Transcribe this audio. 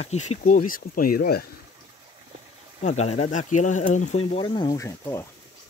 Aqui ficou, viu, companheiro, olha. Ó, a galera daqui, ela não foi embora não, gente, ó.